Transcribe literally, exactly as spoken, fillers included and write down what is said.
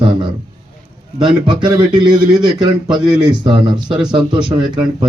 అన్నారు. దాన్ని పక్కన పెట్టి లేదు లేదు ఎకరానికి పదివేలు ఇస్తా అన్నారు. సరే సంతోషం, ఎకరానికి.